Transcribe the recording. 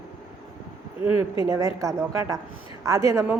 പിന്നെ വരക്കാൻ നോക്കാം കേട്ടോ. ആദ്യം നമ്മൾ.